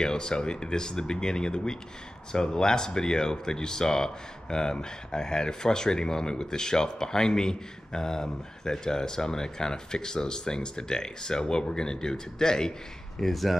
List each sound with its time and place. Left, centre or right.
0.0 s speech: left
13.2 s speech: centre